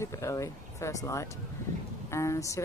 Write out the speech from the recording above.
Super early, first light, and see if